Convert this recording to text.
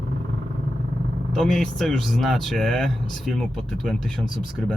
To miejsce już znacie z filmu pod tytułem 1000 subskrybentów.